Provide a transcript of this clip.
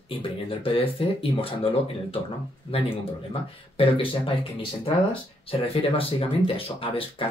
Imprimiendo el PDF y mostrándolo en el torno. No hay ningún problema. Pero que sepáis que mis entradas se refiere básicamente a eso, a descargar.